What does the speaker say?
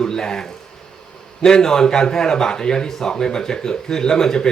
รุนแรง แน่นอนการแพร่ระบาดระยะที่2เนี่ยมันจะเกิดขึ้น และมันจะเป็น